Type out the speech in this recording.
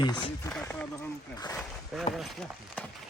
Це так треба гарно треба. Та я зараз.